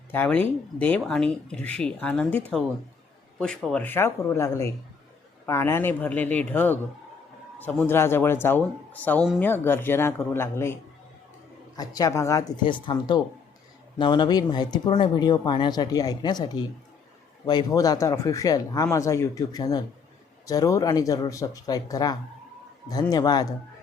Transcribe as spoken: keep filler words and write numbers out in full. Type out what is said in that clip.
त्यावेळी देव आणि ऋषी आनंदित होऊन पुष्पवर्षाव करू लागले. पाण्याने भरलेले ढग समुद्राजवळ जाऊन सौम्य गर्जना करू लागले. आजच्या भागात इथेच थांबतो. नवनवीन माहितीपूर्ण व्हिडिओ पाहण्यासाठी, ऐकण्यासाठी वैभव दातार ऑफिशियल हा माझा यूट्यूब चॅनल जरूर आणि जरूर सबस्क्राईब करा. धन्यवाद.